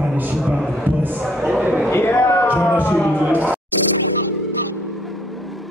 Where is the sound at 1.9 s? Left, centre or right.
Left.